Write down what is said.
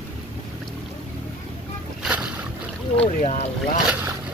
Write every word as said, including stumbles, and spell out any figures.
ওরে আল্লাহ।